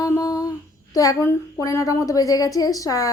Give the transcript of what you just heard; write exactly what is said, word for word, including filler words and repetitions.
তো এখন পৌনে নটার মতো বেজে গেছে।